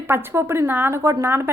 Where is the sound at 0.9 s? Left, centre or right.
Right.